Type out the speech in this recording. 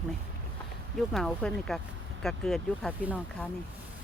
นี่ อยู่เหง้าเพิ่นนี่ก็เกิดอยู่ค่ะพี่น้องค่ะนี่